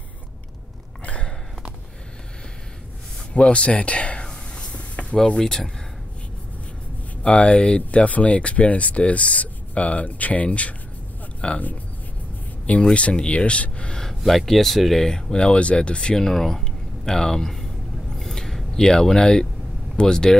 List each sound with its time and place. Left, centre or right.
3.3 s a sound: left
5.1 s speech: centre
5.4 s speech: centre
7.2 s speech: left
12.9 s speech: left
14.2 s speech: centre
15.3 s speech: left
16.2 s speech: centre
18.1 s a sound: centre
18.7 s speech: centre